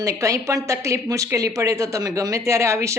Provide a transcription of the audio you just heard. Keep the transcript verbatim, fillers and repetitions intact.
અને કંઈ પણ તકલીફ મુશ્કેલી પડે તો તમે ગમે ત્યારે આવી.